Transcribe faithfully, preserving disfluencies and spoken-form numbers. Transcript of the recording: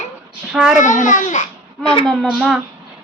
फार भयानक. Mamma mamma.